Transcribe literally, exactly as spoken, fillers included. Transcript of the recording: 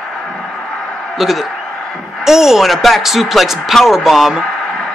Look at the... Oh, and a back suplex powerbomb.